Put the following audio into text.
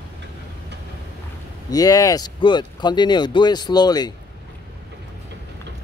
Yes, good. Continue. Do it slowly.